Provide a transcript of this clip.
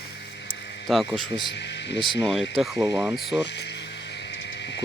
Також весною Техлован сорт.